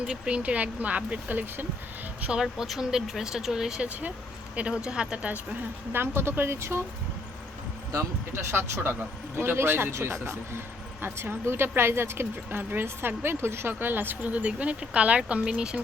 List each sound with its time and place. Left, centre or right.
0.0 s speech: right
2.4 s speech: centre; by 5.4 s right
5.9 s a woman's voice: right
8.4 s a woman's voice: right
14.2 s speech: right